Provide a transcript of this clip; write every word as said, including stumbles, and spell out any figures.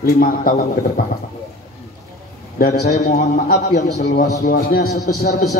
Lima tahun ke depan. Dan saya mohon maaf yang seluas-luasnya, sebesar-besar.